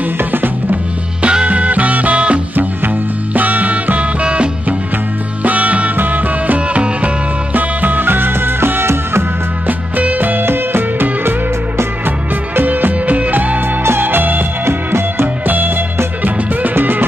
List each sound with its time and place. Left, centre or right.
0.0 s music: right
1.2 s music: right
2.5 s music: right
9.7 s music: right
10.4 s music: right
12.5 s music: right
14.6 s music: right
15.4 s music: right